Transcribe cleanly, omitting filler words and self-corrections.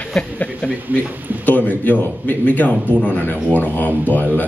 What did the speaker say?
Toimi, joo. Mikä on punainen ja huono hampaille?